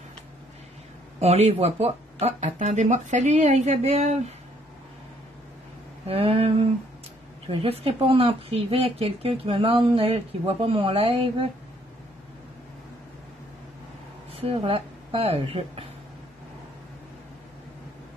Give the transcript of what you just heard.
On les voit pas. Ah, attendez-moi. Salut Isabelle. Je vais juste répondre en privé à quelqu'un qui me demande, qui voit pas mon live sur la page.